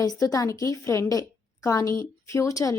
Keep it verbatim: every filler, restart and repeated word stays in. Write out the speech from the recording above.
ప్రస్తుతానికి ఫ్రెండే, కానీ ఫ్యూచర్.